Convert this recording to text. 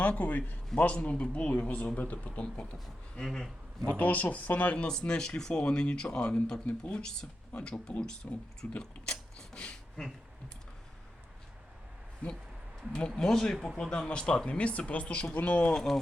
Однаковий, бажано би було його зробити потім отако. Бо того, що фонарь у нас не шліфований нічого, а він так не вийде. А чого вийде? О, в цю дирку. Ну, може і покладемо на штатне місце, просто щоб воно.